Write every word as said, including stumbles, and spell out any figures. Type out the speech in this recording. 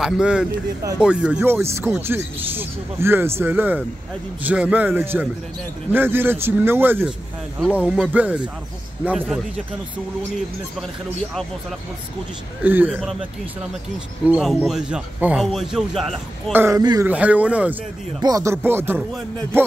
الرحمن. اوي اوي Scottish، يا سلام، جمالك جمال، نادرة، هادشي من النوادر، اللهم بارك. نعم خويا. déjà كانوا سولوني بالنسبة غادي يخلوا لي avance على قبل ال Scottish، إيه. راه ما كاينش، راه ما كاينش. اللهم هو جا، آه. هو جا وجا على حقه. أمير الحيوانات، بادر بادر.